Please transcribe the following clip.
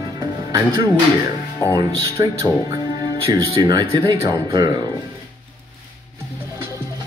Andrew Weir on Straight Talk, Tuesday night at 8 on Pearl.